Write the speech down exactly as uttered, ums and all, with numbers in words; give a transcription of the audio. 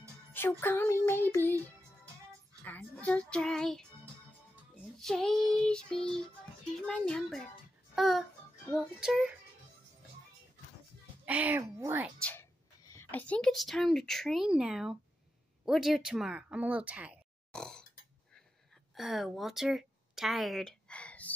So call me maybe. I'm just try. And chase me. Here's my number. Uh, Walter? Uh, what? I think it's time to train now. We'll do it tomorrow. I'm a little tired. Uh, Walter? Tired.